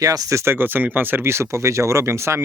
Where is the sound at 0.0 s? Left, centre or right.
Right.